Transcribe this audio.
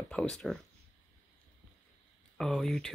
A poster. Oh, you two.